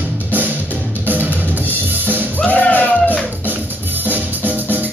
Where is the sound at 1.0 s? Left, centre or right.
Right.